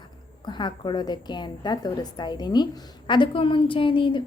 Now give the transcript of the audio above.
ಹಾಕ್ಕೊಳ್ಳೋದಕ್ಕೆ ಅಂತ ತೋರಿಸ್ತಾ ಇದ್ದೀನಿ. ಅದಕ್ಕೂ ಮುಂಚೆ ನೀನು.